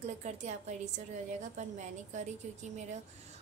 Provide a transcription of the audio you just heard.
Click करते ही आपका reset हो जाएगा, पर मैं नहीं कर रही क्योंकि मेरा।